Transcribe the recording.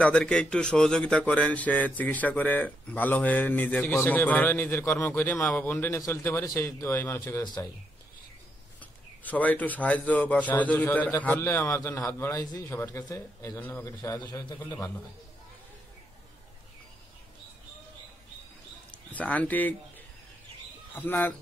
তাদেরকে একটু সহযোগিতা করেন, সে চিকিৎসা করে ভালো হয়ে নিজে কর্ম করে, নিজের কর্ম করে মা বাবা বোনরে নিয়ে চলতে পারে, সেই দোয়াই মানুষের কাছে চাই। সবাই একটু সাহায্য বা সহযোগিতা করলে আমার জন্য হাত বাড়াইছি সবার কাছে, এই জন্য আমাকে একটু সাহায্য সহযোগিতা করলে ভালো হয়। আচ্ছা আন্টি, আপনার